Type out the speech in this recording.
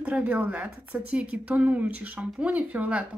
Ультравіолет – це ті, які тонуючі шампуні фіолетового.